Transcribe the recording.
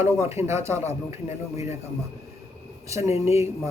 လုံးကထင်ထားကြတာဘယ်လိုထင်တယ်လို့မေးတဲ့အခါမှာစနေနေ့မှာ။